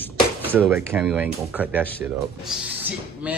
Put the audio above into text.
Silhouette Cameo ain't gonna cut that shit up. Shit, man.